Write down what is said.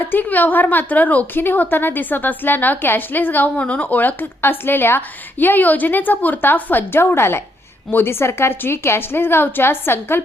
आर्थिक व्यवहार मात्र रोखीने होताना दिसत असल्यानं कॅशलेस गाव म्हणून ओळख असलेल्या या योजनेचा पुरता फज्जा उडालाय. मोदी सरकारची कॅशलेस गावच्या संकल्प.